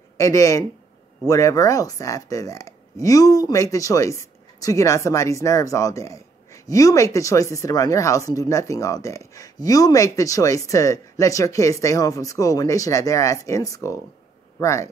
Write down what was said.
And then whatever else after that. You make the choice to get on somebody's nerves all day. You make the choice to sit around your house and do nothing all day. You make the choice to let your kids stay home from school when they should have their ass in school. Right.